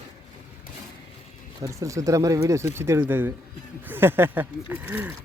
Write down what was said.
பரிசல் சுற்றுற மாதிரி வீடியோ சுற்றி சுற்றி எடுக்குது.